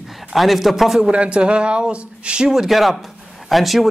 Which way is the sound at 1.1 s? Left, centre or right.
Right.